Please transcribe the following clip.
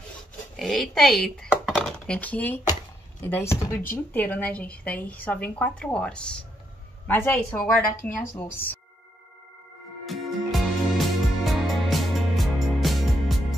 Eita, eita. Tem que... E daí estudo o dia inteiro, né, gente? Daí só vem 4 horas. Mas é isso, eu vou guardar aqui minhas louças.